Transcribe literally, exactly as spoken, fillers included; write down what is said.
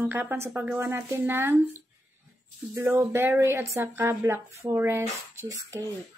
Sangkapan sa paggawa natin ng blueberry at saka black forest cheesecake.